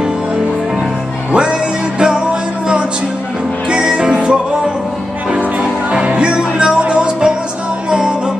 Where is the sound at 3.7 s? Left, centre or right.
Centre.